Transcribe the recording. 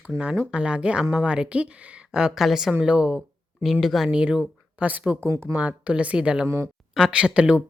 కున్నాను. అలాగే అమ్మవారికి కలశంలో నిండుగా నీరు, పసుపు, కుంకుమ, తులసి దళము, అక్షతలు.